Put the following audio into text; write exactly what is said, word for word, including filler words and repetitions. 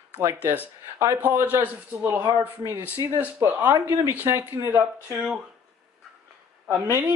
Like this. I apologize if it's a little hard for me to see this, but I'm gonna be connecting it up to a mini.